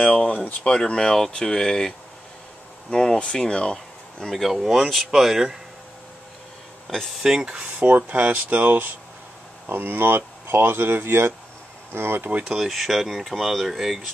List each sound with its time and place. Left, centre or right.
0.0 s a sound: left
0.5 s speech: left
4.5 s speech: centre
7.2 s speech: centre
7.8 s speech: right
12.6 s speech: centre